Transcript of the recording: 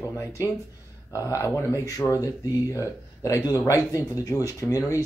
April 19th. I want to make sure that that I do the right thing for the Jewish community.